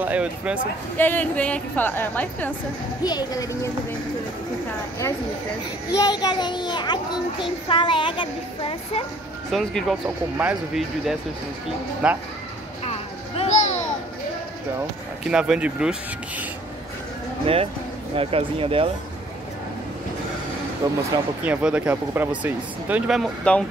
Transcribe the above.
Eu, Edu França. E aí, galerinha, vem aqui falar é Mai França. E aí, galerinha, tudo bem? Aqui quem fala é a Gini França. E aí, galerinha, aqui quem fala é a Gabi França. Estamos aqui de volta só com mais um vídeo dessa estamos aqui na van. Então, aqui na van de Brusque, né? Na casinha dela. Vou mostrar um pouquinho a van daqui a pouco pra vocês. Então a gente vai dar um